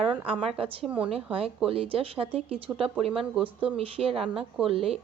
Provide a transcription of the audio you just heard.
কারণ আমার কাছে মনে হয় কলিজার সাথে কিছুটা পরিমাণ গোস্ত মিশিয়ে রান্না করলে।